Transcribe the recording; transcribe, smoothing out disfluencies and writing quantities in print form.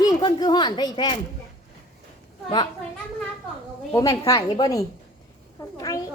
ยิ่งคนคือห่อนแต่อีแพง บ่ คอยนั่งหากล่องเอาไว้ บ่แม่นไข่บ่นี่ ไข่